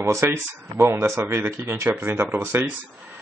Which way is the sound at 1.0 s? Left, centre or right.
Right.